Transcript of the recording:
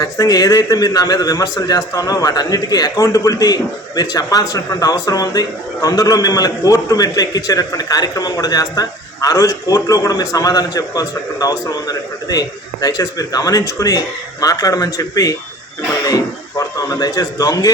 ఖచ్చితంగా ఏదైతే మీరు నా మీద విమర్శలు చేస్తా ఉన్నారో వాటన్నిటికీ అకౌంటబిలిటీ మీరు చెప్పాల్సినటువంటి అవసరం ఉంది. తొందరలో మిమ్మల్ని కోర్టు మెట్లు ఎక్కించేటటువంటి కార్యక్రమం కూడా చేస్తా. ఆ రోజు కోర్టులో కూడా మీరు సమాధానం చెప్పుకోవాల్సినటువంటి అవసరం ఉందనేటువంటిది దయచేసి మీరు గమనించుకుని మాట్లాడమని చెప్పి మిమ్మల్ని కోరుతా ఉన్నా. దయచేసి దొంగే.